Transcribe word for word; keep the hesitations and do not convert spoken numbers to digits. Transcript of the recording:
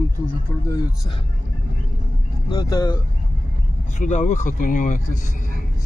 Тоже продается. Но это сюда выход у него, это.